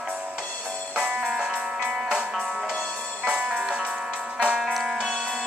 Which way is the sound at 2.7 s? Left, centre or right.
Centre.